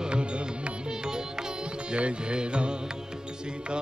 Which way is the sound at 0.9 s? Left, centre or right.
Right.